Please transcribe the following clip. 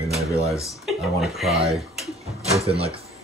And then I realized I want to cry within like